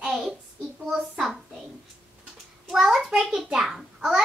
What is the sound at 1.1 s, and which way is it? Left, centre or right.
Speech, centre.